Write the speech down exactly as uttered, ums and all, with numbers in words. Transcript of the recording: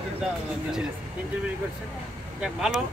তিনটে করছেন, যাক ভালো।